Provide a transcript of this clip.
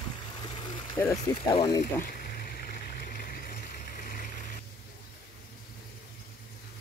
Pero sí está bonito.